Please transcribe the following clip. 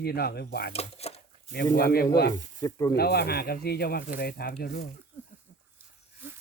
พี่น้องไอ้บาทนี่แม่ ยืนยัน บัวแม่บัว ได้เลยคลิปตัวนี้ แล้วว่าหากับซี่เจ้ามักตัวใดถามเจ้าดู